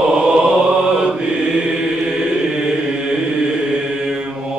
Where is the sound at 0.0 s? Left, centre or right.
Centre.